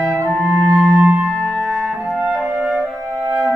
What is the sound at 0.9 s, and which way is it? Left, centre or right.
Music, centre.